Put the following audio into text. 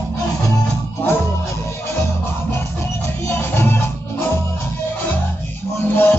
(no speech)